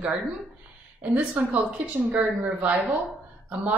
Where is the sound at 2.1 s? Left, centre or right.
Centre.